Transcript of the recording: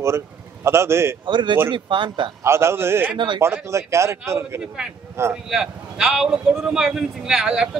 ஒரு அதாவது அவர் ரஜினி ஃபேன் தான். அதாவது படத்துல கேரக்டர். சரிங்களா? நான் அவ்வளவு கொடூரமா இருந்தேன்னு வச்சுங்களேன், அது அடுத்த.